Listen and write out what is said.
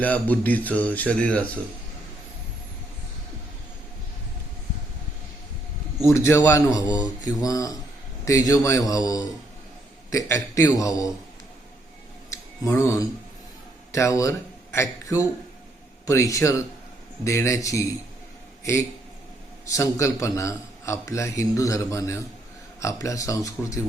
बुद्धीचं, शरीराचं ऊर्जावान व्हावं किंवा तेजोमय व्हावं, ते ॲक्टिव्ह व्हावं म्हणून त्यावर ॲक्युप्रेशर देण्याची एक संकल्पना आपल्या हिंदू धर्मानं, आपल्या संस्कृतीमध्ये.